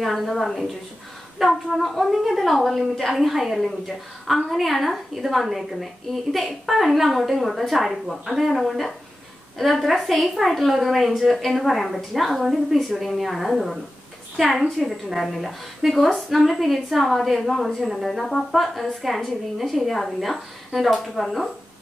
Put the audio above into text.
ആണെന്ന് പറഞ്ഞു ചോദിച്ചു. ഡോക്ടർ പറഞ്ഞു ഒന്നെങ്കിൽ ഇത് ലോവർ ലിമിറ്റ് അല്ലെങ്കിൽ ഹയർ ലിമിറ്റ്, അങ്ങനെയാണ് ഇത് വന്നേക്കുന്നത്. ഇത് എപ്പോൾ വേണമെങ്കിലും അങ്ങോട്ടും ഇങ്ങോട്ടും ചാടി പോവാം. അത് കാരണം കൊണ്ട് ഇത് അത്ര സേഫ് ആയിട്ടുള്ള ഒരു റേഞ്ച് എന്ന് പറയാൻ പറ്റില്ല. അതുകൊണ്ട് ഇത് PCOD തന്നെയാണ് എന്ന് പറഞ്ഞു. സ്കാനിങ് ചെയ്തിട്ടുണ്ടായിരുന്നില്ല, because നമ്മൾ പീരീഡ്സ് ആവാതെയായിരുന്നു അങ്ങോട്ട് ചെന്നിട്ടുണ്ടായിരുന്നത്. അപ്പോൾ അപ്പം സ്കാൻ ചെയ്ത് കഴിഞ്ഞാൽ ശരിയാവില്ല എന്ന് ഡോക്ടർ പറഞ്ഞു.